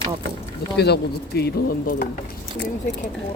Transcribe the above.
아, 늦게 자고 늦게 일어난다는. 냄새 개.